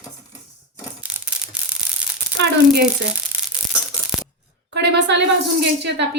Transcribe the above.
काढून घ्यायचंय. खडे मसाले भाजून घ्यायचे आहेत आपले.